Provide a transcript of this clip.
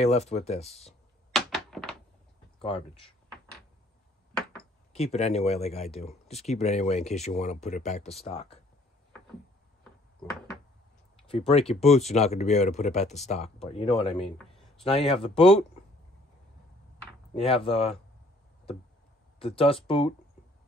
Left with this garbage. Keep it anyway, like I do. Just keep it anyway in case you want to put it back to stock. If you break your boots, you're not going to be able to put it back to stock, but you know what I mean. So now you have the boot, you have the dust boot.